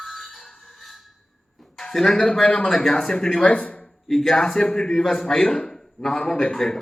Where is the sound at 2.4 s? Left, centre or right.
Left.